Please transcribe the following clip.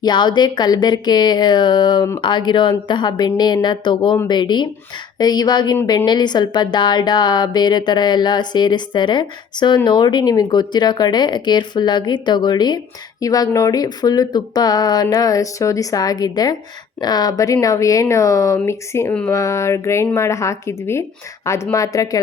ಯಾವುದೇ ಕಲಬೆರಕೆ ಆಗಿರೋ ಅಂತಹ ಬೆಣ್ಣೆಯನ್ನು ತೊಗೊಬೇಡಿ. ಇವಾಗಿನ ಬೆಣ್ಣೆಲಿ ಸ್ವಲ್ಪ ಡಾಲ್ಡಾ ಬೇರೆ ಥರ ಎಲ್ಲ ಸೇರಿಸ್ತಾರೆ. ಸೊ ನೋಡಿ, ನಿಮಗೆ ಗೊತ್ತಿರೋ ಕಡೆ ಕೇರ್ಫುಲ್ಲಾಗಿ ತಗೊಳ್ಳಿ. ಇವಾಗ ನೋಡಿ, ಫುಲ್ಲು ತುಪ್ಪನ ಶೋಧಿಸಾಗಿದೆ. ಬರೀ ನಾವು ಏನು ಮಿಕ್ಸಿ ಗ್ರೈಂಡ್ ಮಾಡಿ ಹಾಕಿದ್ವಿ, ಅದು ಮಾತ್ರ.